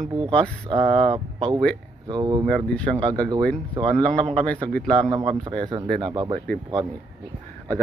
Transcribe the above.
Bukas, pauwi. So meron din siyang gagawin. So ano lang naman kami, saglit lang naman kami sa Quezon. Then babalik din po kami agad.